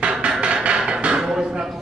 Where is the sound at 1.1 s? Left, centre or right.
Centre.